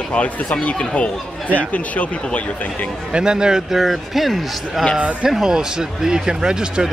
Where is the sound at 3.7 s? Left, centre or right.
Centre.